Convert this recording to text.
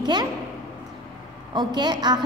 है, ओके।